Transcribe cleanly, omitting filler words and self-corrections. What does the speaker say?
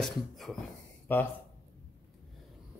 Bath.